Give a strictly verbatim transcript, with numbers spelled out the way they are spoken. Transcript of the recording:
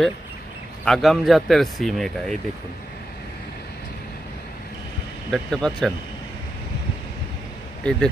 আগাম জাতের সিম এটা, এই দেখুন, দেখতে পাচ্ছেন? এই।